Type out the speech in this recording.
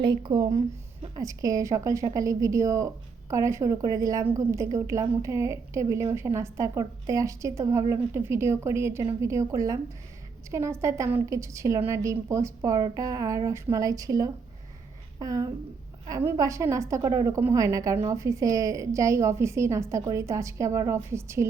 আলাইকুম। আজকে সকাল সকালই ভিডিও করা শুরু করে দিলাম। ঘুম থেকে উঠলাম, উঠে টেবিলে বসে নাস্তা করতে আসছি, তো ভাবলাম একটু ভিডিও করি, এর জন্য ভিডিও করলাম। আজকে নাস্তায় তেমন কিছু ছিল না, ডিম পোস্ট, পরোটা আর রসমালাই ছিল। আমি বাসায় নাস্তা করা ওরকম হয় না, কারণ অফিসে যাই, অফিসেই নাস্তা করি। তো আজকে আবার অফিস ছিল।